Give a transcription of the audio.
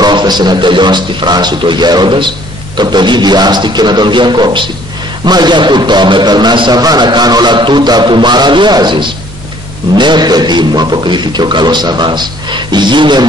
Πρόφθασε να τελειώσει τη φράση του ο γέροντας, το παιδί βιάστηκε να τον διακόψει. «Μα για κουτό με περνάς, Σαββά, να κάνω όλα τούτα που μου αραδιάζεις;» «Ναι, παιδί μου», αποκρίθηκε ο καλός Σαββάς, «γίνε